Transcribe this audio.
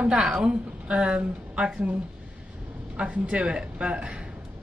Down, I can do it, but.